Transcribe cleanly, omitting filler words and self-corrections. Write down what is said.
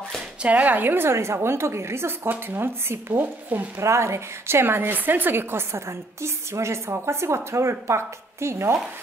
Cioè, raga, io mi sono resa conto che il riso Scotti non si può comprare, cioè, ma nel senso che costa tantissimo, cioè stava quasi 4 euro il pacchettino.